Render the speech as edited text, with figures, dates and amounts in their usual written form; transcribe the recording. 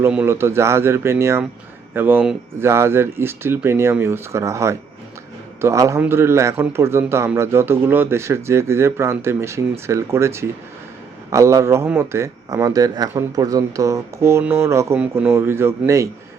মূলত জাহাজের পেনিয়াম এবং জাহাজের still penium use করা হয়। তো আলহামদুলিল্লাহ এখন পর্যন্ত আমরা যতগুলো দেশের যে যে প্রান্তে মেশিন সেল করেছি, আল্লাহর রহমতে আমাদের এখন পর্যন্ত কোনো রকম কোনো অভিযোগ নেই।